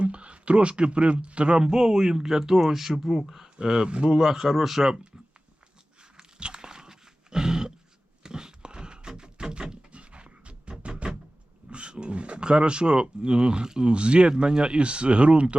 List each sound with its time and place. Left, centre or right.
0.0 s speech: right
1.5 s speech: right
6.1 s dog: right
8.2 s a sound: right
9.9 s dog: right
11.7 s speech: right